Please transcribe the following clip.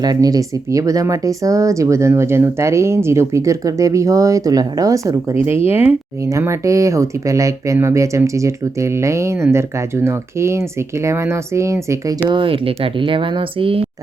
સલાડની recipe એ બધા માટે છે જે બધાનું વજન ઉતારીને ઝીરો ફિગર કરી દેવી હોય તો લહાડો શરૂ કરી દઈએ. તો એના માટે સૌથી પહેલાં એક પેનમાં 2 ચમચી જેટલું તેલ લઈને અંદર કાજુ નાખીને શેકી લેવાનો છે. શેકાઈ જાય એટલે કાઢી લેવાનો છે.